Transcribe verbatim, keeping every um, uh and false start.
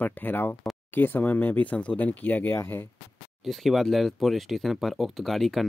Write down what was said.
पर ठहराव के समय में भी संशोधन किया गया है, जिसके बाद ललितपुर स्टेशन पर उक्त गाड़ी का।